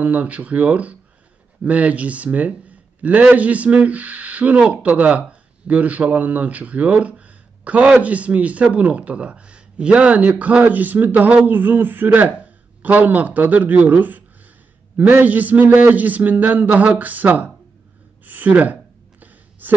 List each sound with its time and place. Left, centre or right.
0.0 s a man's voice: right
10.6 s a man's voice: right
18.2 s gasp: right